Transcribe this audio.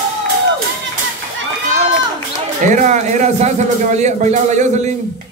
Era salsa lo que bailaba la Jocelyn.